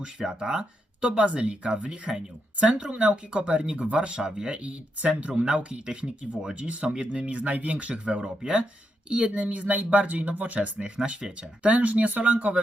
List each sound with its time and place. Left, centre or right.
0.0 s speech: right
2.6 s speech: right
8.2 s speech: right
9.2 s speech: right